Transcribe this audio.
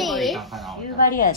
夕張味。